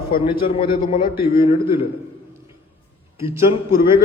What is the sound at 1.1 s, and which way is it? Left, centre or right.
Speech, centre.